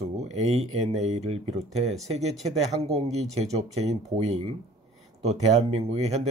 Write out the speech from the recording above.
ANA를 비롯해 세계 최대 항공기 제조업체인 보잉, 또 대한민국의 현대.